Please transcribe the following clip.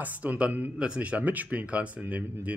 hast und dann letztendlich da mitspielen kannst in